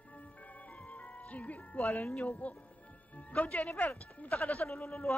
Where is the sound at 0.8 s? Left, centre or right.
Left.